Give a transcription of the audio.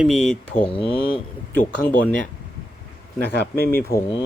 มีผง จุกข้างบนเนี่ย นะครับ ไม่มีผง